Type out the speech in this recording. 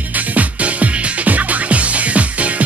(no speech)